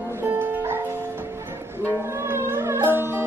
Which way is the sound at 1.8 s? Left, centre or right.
Right.